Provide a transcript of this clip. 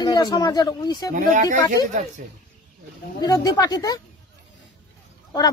সমাজের উইসে বিরোধী পার্টিতে ওরা।